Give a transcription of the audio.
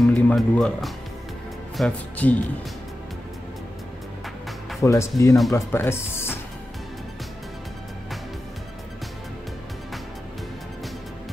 M52 5G Full HD 60 fps.